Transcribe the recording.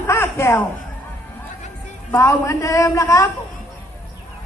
ข้าแก้ว เบาเหมือนเดิมนะครับ